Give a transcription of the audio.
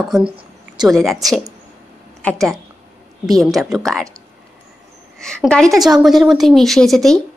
তখন চলে যাচ্ছে একটা BMW কার। গাড়িটা জঙ্গলের মধ্যে মিশিয়ে যেতেই।